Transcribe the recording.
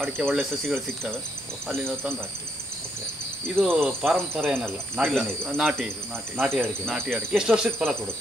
ಅಡಿಕೆ ಒಳ್ಳೆ ಸಸಿಗಳು ಸಿಗ್ತವೆ, ಅಲ್ಲಿಂದ ತಂದು ಹಾಕ್ತೀವಿ. ಇದು ಫಾರಂ ಥರ ಏನಲ್ಲ, ನಾಟಿ ಇದು? ನಾಟಿ, ಇದು ನಾಟಿ. ನಾಟಿ ಅಡಿಕೆ. ನಾಟಿ ಅಡಿಕೆ. ಎಷ್ಟು ವರ್ಷಕ್ಕೆ ಫಲ ಕೊಡುತ್ತೆ?